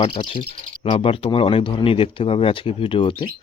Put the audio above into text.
আছে। লাভবার্ড তোমার অনেক ধরনেরই দেখতে পাবে আজকে ভিডিওতে।